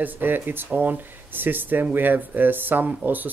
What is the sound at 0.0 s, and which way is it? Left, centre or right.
Speech, right.